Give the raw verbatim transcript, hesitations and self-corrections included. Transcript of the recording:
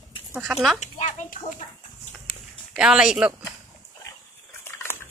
นะครับเนาะ อยากไปคบอ่ะ ไปเอาอะไรอีกลูก